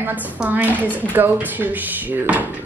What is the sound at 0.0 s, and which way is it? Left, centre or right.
A woman's voice, right.